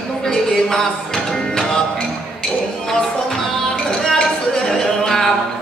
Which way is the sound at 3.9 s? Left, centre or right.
Centre.